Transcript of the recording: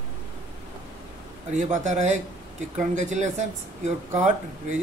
और ये बता रहा है कि congratulations, your card.